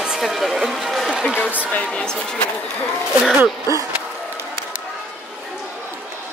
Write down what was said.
Let's go to the room. The ghost baby is watching over the room.